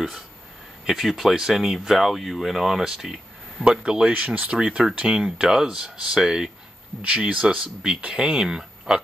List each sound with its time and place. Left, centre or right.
0.8 s speech: centre